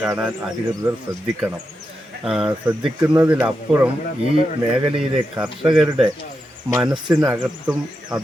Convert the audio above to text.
കാണാൻ അധികൃതർ ശ്രദ്ധിക്കണം. ശ്രദ്ധിക്കുന്നതിലപ്പുറം ഈ മേഖലയിലെ കർഷകരുടെ മനസ്സിനകത്തും.